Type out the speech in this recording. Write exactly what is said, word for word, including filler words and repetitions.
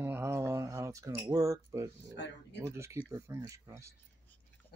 Don't know how long, how it's gonna work, but we'll, I don't either. we'll just keep our fingers crossed.